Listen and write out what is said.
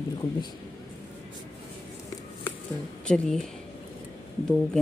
बिल्कुल भी। तो चलिए दो।